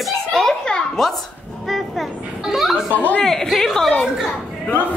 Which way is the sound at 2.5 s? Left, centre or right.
Centre.